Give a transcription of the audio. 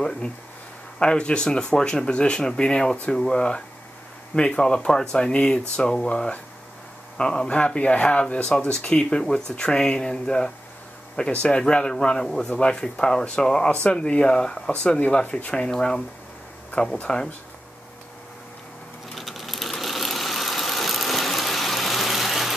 It. And I was just in the fortunate position of being able to make all the parts I needed, so I'm happy I have this. I'll just keep it with the train, and like I said, I'd rather run it with electric power. So I'll send the electric train around a couple times.